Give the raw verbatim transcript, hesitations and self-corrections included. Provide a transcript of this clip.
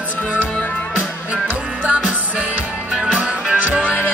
Girl, they both are the same. They're all joined.